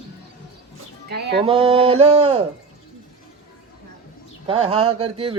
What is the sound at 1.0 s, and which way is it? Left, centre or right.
Speech, right.